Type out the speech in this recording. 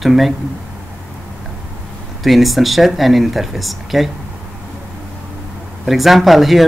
To instantiate an interface. Okay, for example, here.